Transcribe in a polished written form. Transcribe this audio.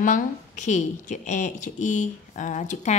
Monkey, chữ E, chữ Y, chữ K.